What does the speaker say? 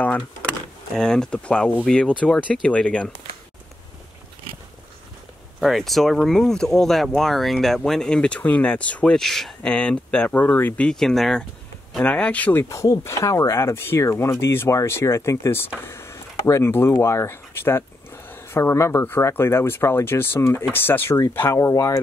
On, and the plow will be able to articulate again. Alright, so I removed all that wiring that went in between that switch and that rotary beacon there, and I actually pulled power out of here. One of these wires here, I think this red and blue wire, which that, if I remember correctly, that was probably just some accessory power wire.